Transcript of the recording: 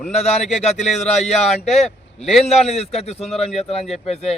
ఉన్నదానికే గతి లేదురా అయ్యా అంటే లేని దాన్ని తీసుకొచ్చి సుందరం చేస్తానని చెప్పేసి.